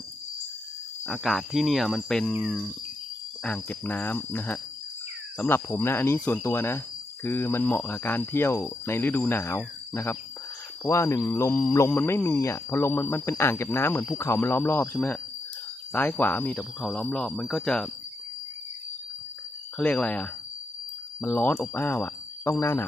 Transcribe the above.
อากาศที่เนี่ยมันเป็น อ่างเก็บน้ำนะฮะ สำหรับผมนะ อันนี้ส่วนตัวนะ คือมันเหมาะกับการเที่ยวในฤดูหนาวนะครับ เพราะว่าหนึ่งลมมันไม่มีอ่ะพอลมมันเป็นอ่างเก็บน้ำเหมือนภูเขามันล้อมรอบใช่ไหมฮะ ซ้ายขวามีแต่ภูเขาล้อมรอบ มันก็จะ เขาเรียกอะไรอ่ะ มันร้อนอบอ้าวอ่ะ ต้องหน้าหนาว